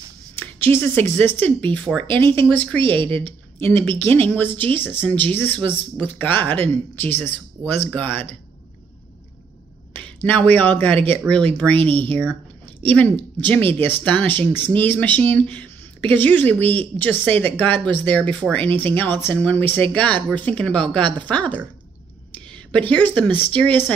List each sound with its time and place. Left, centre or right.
0.4 s speech: centre
2.8 s a woman's voice: right
3.6 s speech: centre
10.0 s speech: centre
22.7 s speech: centre